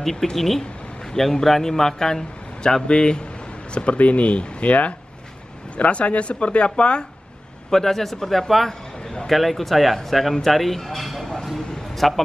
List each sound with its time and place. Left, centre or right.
0.0 s speech: centre
2.9 s speech: left
7.7 s speech: centre
11.0 s a sound: centre
12.0 s speech: centre